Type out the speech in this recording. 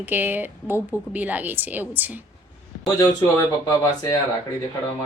કે બહુ ભૂખ બી લાગી છે એવું છે. હું જઉં છું હવે પપ્પા પાસે આ રાખડી દેખાડવા માટે.